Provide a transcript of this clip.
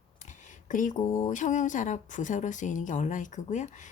그리고 형용사라 부사로 쓰이는 게 alike고요.